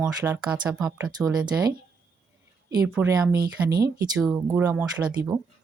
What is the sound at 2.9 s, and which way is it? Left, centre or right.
Speech, centre.